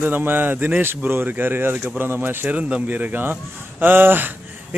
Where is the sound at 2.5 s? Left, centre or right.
Right.